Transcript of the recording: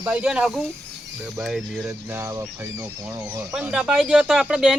દબાઈ દો ને હગું. બે બાઈ નીરજ ના આવા ફઈનો ભોણો હોય. પણ દબાઈ દો તો આપણે બેન.